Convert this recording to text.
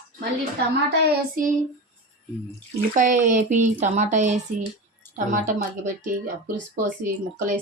మళ్ళీ టమాటా వేసి, ఉల్లిపాయ వేపి, టమాటా వేసి, టమాటా మగ్గబెట్టి, ఆ పులుసు పోసి ముక్కలు.